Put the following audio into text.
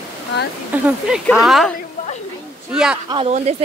Ah, sí. Ah. ¿Y a dónde se